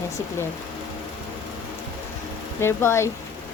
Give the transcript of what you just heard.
Ayan si Claire. Claire boy.